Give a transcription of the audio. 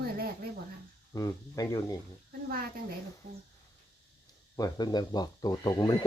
มื้อแรกเลยบ่ค่ะ มาอยู่นี่ เพิ่นว่าจังไดล่ะปู่ ว่าเพิ่นก็บอกตัวตรงมัน